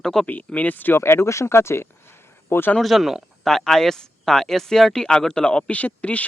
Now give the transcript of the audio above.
Photocopy ministry of education কাছে পৌঁছানোর জন্য তা এসসিইআরটি আগরতলা অফিসে 30